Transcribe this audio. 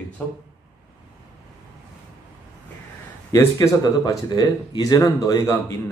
그렇죠? 예수께서 대답하시되 이제는 너희가 믿나.